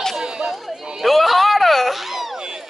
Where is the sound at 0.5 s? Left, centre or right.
Centre.